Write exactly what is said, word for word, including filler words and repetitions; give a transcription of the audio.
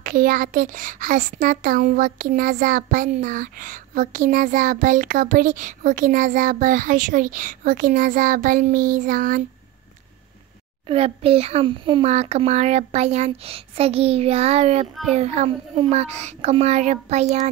आखिरति हसनतन वकिना अज़ाबन्नार वकिना अज़ाबल कब्रि वकिना अज़ाबल हश्रि वकिना अज़ाबल मीज़ान। रब्बिरहमहुमा कमा रब्बयानी सगीरा। रब्बिरहमहुमा कमा रब्बयानी।